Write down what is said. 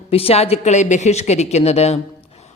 പിശാചുക്കളെ ബഹിഷ്കരിക്കുന്നത്.